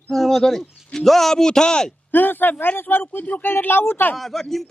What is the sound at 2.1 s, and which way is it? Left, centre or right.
Speech, left.